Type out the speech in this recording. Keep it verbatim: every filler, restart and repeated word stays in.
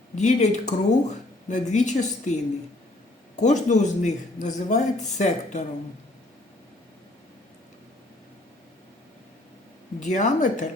Ділять круг на дві частини. Кожну з них називають сектором. Діаметр.